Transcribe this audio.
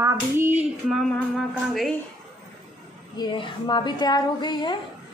माँ कहाँ गई? ये माँ भी तैयार हो गई है।